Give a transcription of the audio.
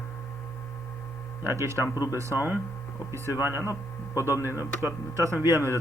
Jakieś tam próby są opisywania, no podobnych, na przykład czasem wiemy, że